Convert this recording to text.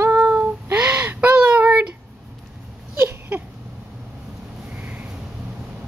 Roll over. Yeah.